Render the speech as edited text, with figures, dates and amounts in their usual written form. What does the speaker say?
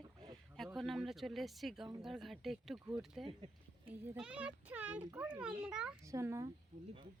এখন আমরা চলে এসেছি গঙ্গার ঘাটে একটু ঘুরতে। এই যে দেখো সোনা।